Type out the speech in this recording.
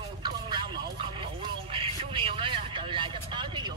Không lau mộ không phụ luôn. Chú Nêu nói từ là sắp tới cái vụ.